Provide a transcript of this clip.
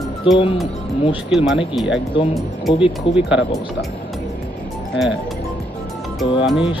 একদম মুশকিল, মানে কি একদম খুবই খুবই খারাপ অবস্থা। হ্যাঁ, তো আমি।